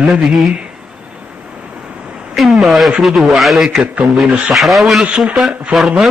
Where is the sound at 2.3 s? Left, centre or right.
Centre.